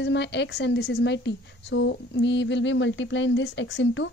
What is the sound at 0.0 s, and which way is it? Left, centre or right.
A woman's voice, left.